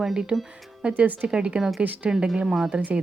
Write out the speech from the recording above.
വേണ്ടിയിട്ടും ജസ്റ്റ് കടിക്കുന്നതൊക്കെ ഇഷ്ടമുണ്ടെങ്കിൽ മാത്രം ചെയ്ത്.